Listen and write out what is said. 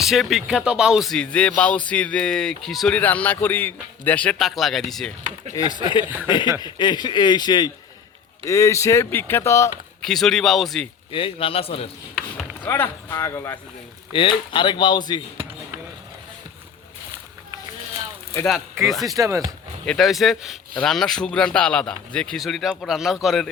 সে বিখ্যাত বাউসি, যে বাউসির খিচুড়ি রান্না করি দেশে টাক লাগাই দিছে। এই সেই বিখ্যাত খিচুড়ি বাউসি, এই রান্না সরের। এই আরেক বাউসি। এটা কি সিস্টেমের? এটা হইছে রান্নার সুঘ্রাণটা আলাদা, যে খিচুড়িটা রান্না করে।